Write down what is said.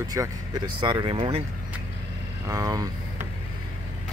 Check. It is Saturday morning.